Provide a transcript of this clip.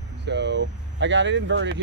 So I got it inverted here.